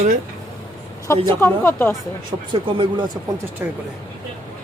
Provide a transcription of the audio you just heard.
সবচেয়ে কম কত আছে? সবচেয়ে কম এগুলো আছে 50 টাকা করে।